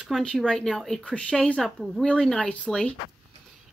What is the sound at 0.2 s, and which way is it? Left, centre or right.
Speech, centre.